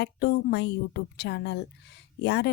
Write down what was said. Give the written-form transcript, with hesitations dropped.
Back to my YouTube channel. ಯಾರೆಲ್ಲ.